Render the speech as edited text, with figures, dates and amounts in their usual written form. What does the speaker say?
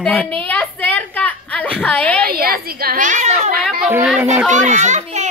Tenía cerca a ella. Jessica. Se fue a comer.